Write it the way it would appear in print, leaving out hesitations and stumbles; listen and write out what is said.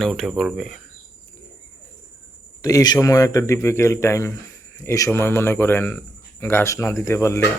উঠে পড়বে। তো এই সময় একটা ডিফিকাল্ট টাইম। এই সময় মনে করেন ঘাস না দিতে পারলে।